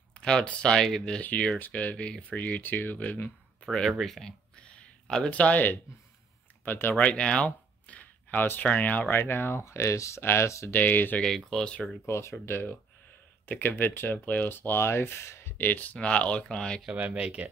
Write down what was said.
How exciting this year is going to be for YouTube and for everything. I'm excited. But right now, how it's turning out right now is as the days are getting closer and closer to the convention of Playlist Live, it's not looking like I'm going to make it.